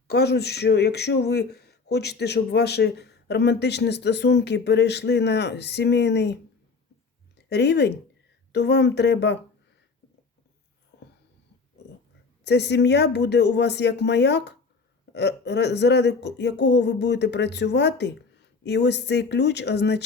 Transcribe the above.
Кажуть, що якщо ви хочете, щоб ваші романтичні стосунки перейшли на сімейний рівень, то вам треба. Ця сім'я буде у вас як маяк, заради якого ви будете працювати. І ось цей ключ означає.